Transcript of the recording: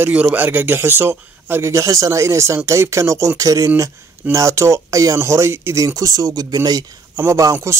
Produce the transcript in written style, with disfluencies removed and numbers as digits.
Yurub argagixiso, argagixisana inaysan qayb ka noqon karin NATO ayaan horay idinku soo gudbinay amaba aan ku.